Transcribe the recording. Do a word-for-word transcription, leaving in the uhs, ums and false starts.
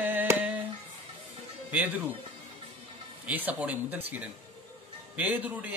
பேதுரு ஏசப்பாவுடைய முதல் சீடன். பேதுருடைய.